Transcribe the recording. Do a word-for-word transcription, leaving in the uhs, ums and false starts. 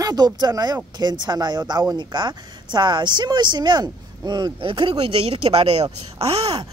하나도 없잖아요. 괜찮아요. 나오니까. 자, 심으시면 음, 그리고 이제 이렇게 말해요. 아,